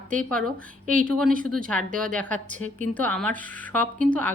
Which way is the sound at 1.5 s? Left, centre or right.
Centre.